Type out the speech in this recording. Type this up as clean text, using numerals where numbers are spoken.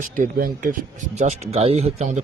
State ব্যাংকের just গায়েই হচ্ছে আমাদের।